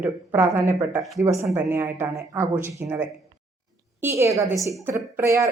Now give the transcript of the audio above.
ഒരു പ്രാധാന്യപ്പെട്ട ദിവസം തന്നെയായിട്ടാണ് ആഘോഷിക്കുന്നത്. ഈ ഏകാദശി തൃപ്രയാർ